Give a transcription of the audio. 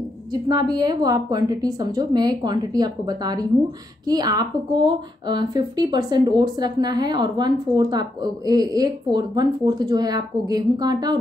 जितना भी है वो आप क्वांटिटी समझो। मैं क्वांटिटी आपको बता रही हूँ कि आपको 50% ओट्स रखना है और 1/4 आपको 1/4 जो है आपको गेहूं का आटा और।